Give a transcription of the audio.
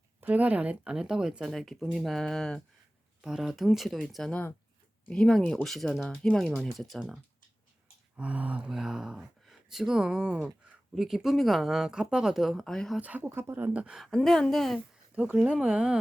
털갈이 안 했다고 했잖아, 기쁨이만. 봐라, 덩치도 있잖아. 희망이 옷이잖아. 희망이만 해줬잖아. 아, 뭐야. 지금 우리 기쁨이가 가빠가 더, 아이, 자꾸 가빠를 한다. 안 돼, 안 돼. 더 글래머야.